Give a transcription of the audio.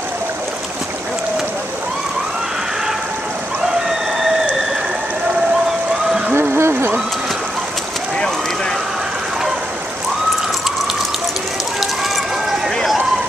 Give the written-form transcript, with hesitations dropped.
Rio, leave it. Rio.